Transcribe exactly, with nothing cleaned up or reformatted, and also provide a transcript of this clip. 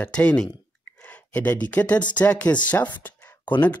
Entertaining. A dedicated staircase shaft connects.